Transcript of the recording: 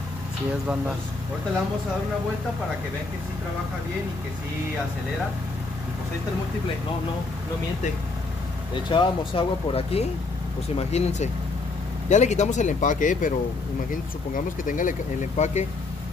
Sí es, banda. Ahorita le vamos a dar una vuelta para que vean que sí trabaja bien y que sí acelera. Y pues ahí está el múltiple, no miente. Le echábamos agua por aquí, pues imagínense. Ya le quitamos el empaque, pero imagínense, supongamos que tenga el empaque.